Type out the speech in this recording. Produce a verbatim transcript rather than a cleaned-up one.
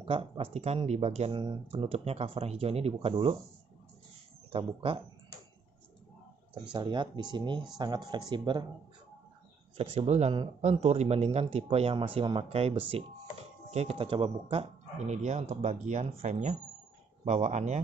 Buka, pastikan di bagian penutupnya cover yang hijau ini dibuka dulu. Kita buka. Kita bisa lihat di sini sangat fleksibel, fleksibel dan lentur dibandingkan tipe yang masih memakai besi. Oke, kita coba buka. Ini dia untuk bagian framenya, bawaannya.